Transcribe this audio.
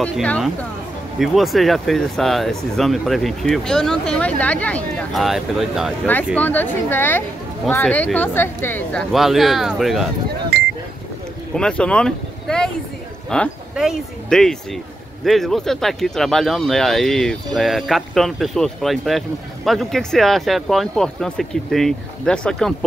Pouquinho, né? E você já fez esse exame preventivo? Eu não tenho a idade ainda. Ah, é pela idade, ok. Mas quando eu tiver, com farei com certeza. Valeu, obrigado. Como é seu nome? Daisy. Hã? Daisy. Daisy. Daisy, você está aqui trabalhando, né, aí, captando pessoas para empréstimo, mas o que você acha, qual a importância que tem dessa campanha?